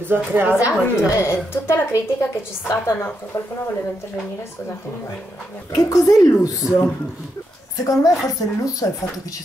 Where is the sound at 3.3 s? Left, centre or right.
Left.